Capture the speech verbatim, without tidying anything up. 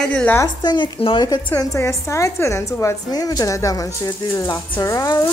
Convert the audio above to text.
The last thing, you, now you could turn to your side, turn and towards me. We're gonna demonstrate the lateral.